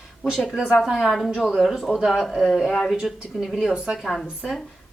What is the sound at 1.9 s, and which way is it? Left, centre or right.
Speech, centre.